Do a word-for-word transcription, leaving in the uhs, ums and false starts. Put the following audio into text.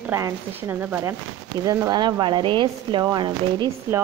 Transition എന്ന് പറയാം. ഇതെന്ന് പറഞ്ഞാൽ വളരെ സ്ലോ ആണ്, വെരി സ്ലോ.